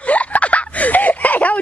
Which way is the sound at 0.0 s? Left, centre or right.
Left.